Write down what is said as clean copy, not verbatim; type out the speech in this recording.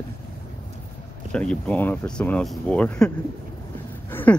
Trying to get blown up for someone else's war.